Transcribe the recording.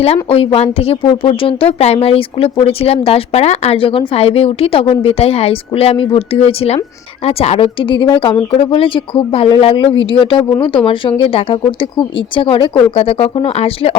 ওই 1 থেকে 4 পর্যন্ত প্রাইমারি স্কুলে পড়েছিলাম দাসপাড়া, আর যখন 5-এ উঠি তখন বেতাই হাই স্কুলে আমি ভর্তি হয়েছিলাম। আচ্ছা, আরও একটি দিদিভাই কমেন্ট করে বলেছে, খুব ভালো লাগলো ভিডিওটা বনু, তোমার সঙ্গে দেখা করতে খুব ইচ্ছা করে, কলকাতা কখনো আসলে।